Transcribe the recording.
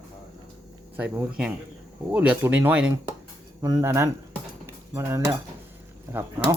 ใส่ปลาหมึกแห้งโอ้เหลือตัวน้อยๆหนึง มันอันนั้น แล้ว นะครับเอา